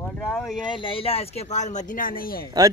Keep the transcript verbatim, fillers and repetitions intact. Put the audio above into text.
बोल रहा हूँ ये लैला, इसके पास मदीना नहीं है।